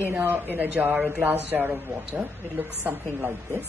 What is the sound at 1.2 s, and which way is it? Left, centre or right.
Speech, right.